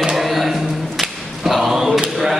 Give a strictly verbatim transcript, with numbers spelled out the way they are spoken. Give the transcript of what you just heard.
On the